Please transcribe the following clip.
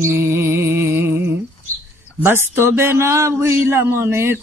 বাস্তবে না ভুইলা মনে।